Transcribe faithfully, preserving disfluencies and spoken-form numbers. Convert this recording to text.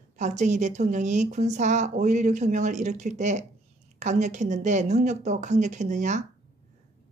박정희 대통령이 군사 오일육 혁명을 일으킬 때 강력했는데 능력도 강력했느냐?